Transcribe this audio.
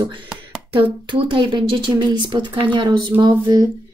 To tutaj będziecie mieli spotkania, rozmowy.